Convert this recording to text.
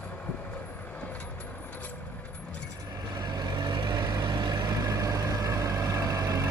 (no speech)